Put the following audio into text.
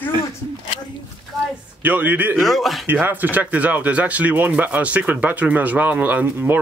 Dude, what are you guys? Yo, you have to check this out. There's actually a secret bedroom as well, and more.